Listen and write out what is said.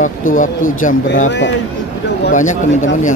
Waktu-waktu jam berapa? Banyak teman-teman yang